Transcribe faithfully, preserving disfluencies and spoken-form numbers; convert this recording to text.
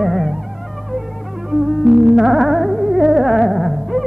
Na.